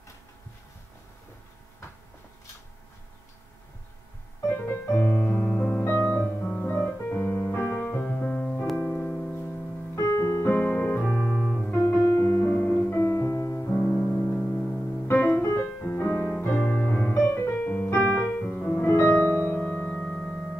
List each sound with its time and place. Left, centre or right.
4.5 s music: left
7.1 s piano: left
8.7 s music: left
9.9 s piano: left; by 11.5 s centre
11.8 s music: left
13.7 s music: centre
16.3 s piano: left
18.9 s music: left
19.9 s music: centre